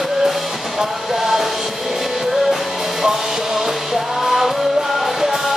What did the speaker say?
I've got Jesus, awesome power.